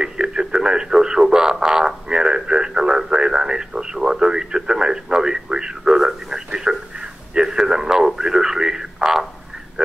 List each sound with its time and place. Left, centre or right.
0.0 s radio: centre